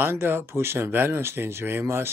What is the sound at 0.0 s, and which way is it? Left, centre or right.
Speech, right.